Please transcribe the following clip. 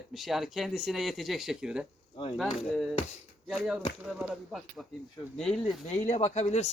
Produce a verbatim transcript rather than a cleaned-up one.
Yani kendisine yetecek şekilde. Ben Aynen öyle. e, gel yavrum şuralara bir bak bakayım. Şu meyilli, meyle bakabilirsin.